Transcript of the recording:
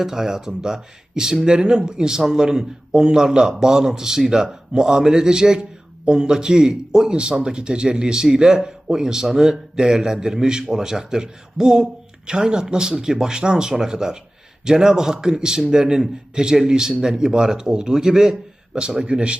Hayatında isimlerinin insanların onlarla bağlantısıyla muamele edecek, ondaki o insandaki tecellisiyle o insanı değerlendirmiş olacaktır. Bu kainat nasıl ki baştan sona kadar Cenab-ı Hakk'ın isimlerinin tecellisinden ibaret olduğu gibi, mesela güneş.